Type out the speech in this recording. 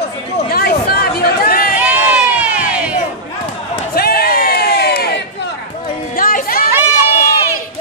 Dai Fabio, dai! Sì! Dai Fabio!